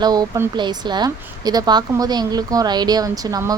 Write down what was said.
Open பிளேஸில். இதை பார்க்கும்போது எங்களுக்கும் ஒரு ஐடியா வந்துச்சு, நம்ம.